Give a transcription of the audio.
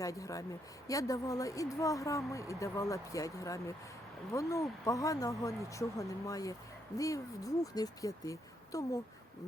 Грамів. Я давала і 2 грами, і давала 5 грамів. Воно поганого нічого немає ні в двох, ні в п'яти. Тому.